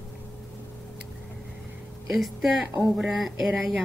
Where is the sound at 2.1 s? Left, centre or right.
Centre.